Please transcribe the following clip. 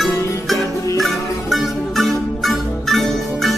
(no speech)